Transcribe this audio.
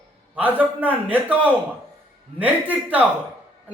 ભાજપના નેતાઓમાં નૈતિકતા હોય.